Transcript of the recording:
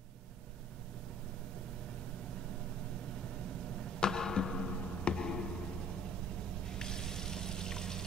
(no speech)